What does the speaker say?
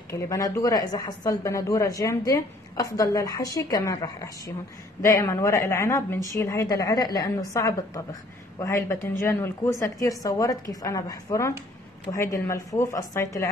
بندورة إذا حصلت بندورة جامدة أفضل للحشي كمان رح احشيهم. دائما ورق العنب بنشيل هيدا العرق لأنه صعب الطبخ. وهي الباذنجان والكوسة كتير صورت كيف أنا بحفرهم. وهيدي الملفوف قصيت.